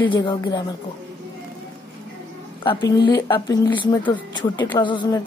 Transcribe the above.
लीजिएगा ग्रामर को। आप इंग्लिश में तो छोटे क्लासेस में।